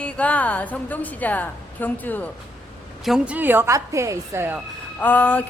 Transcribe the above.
여기가 정동시장 경주역 앞에 있어요.